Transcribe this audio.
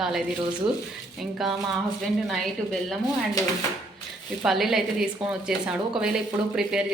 కాలేదు ఈరోజు. ఇంకా మా హస్బెండ్ నైట్ బెల్లము అండ్ ఈ పల్లీలు అయితే తీసుకొని వచ్చేసాడు. ఒకవేళ ఇప్పుడు ప్రిపేర్.